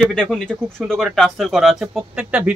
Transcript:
দেখুন নিচে খুব সুন্দর করে টাসেল করা আছে। প্রত্যেকটা।